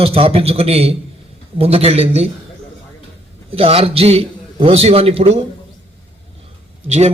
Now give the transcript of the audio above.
స్థాపించుకుని ముందుకెళ్ళింది. ఇక RG OC1 ఇప్పుడు GM.